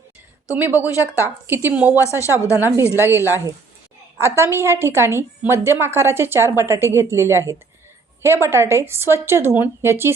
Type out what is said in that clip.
तुम्ही बघू शकता किती मऊ असा साबुदाणा भिजला गेला आहे. आता मी ह्या ठिकाणी मध्यम आकाराचे 4 बटाटे घेतलेले आहेत. हे बटाटे स्वच्छ धुवून याची